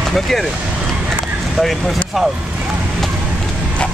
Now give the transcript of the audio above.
¿No quiere? Está bien, pues es.